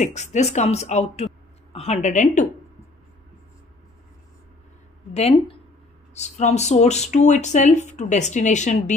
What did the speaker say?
6. This comes out to 102. Then from source 2 itself to destination B,